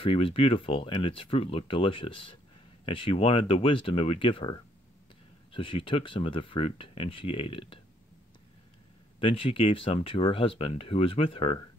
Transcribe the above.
Tree was beautiful, and its fruit looked delicious, and she wanted the wisdom it would give her. So she took some of the fruit, and she ate it. Then she gave some to her husband, who was with her,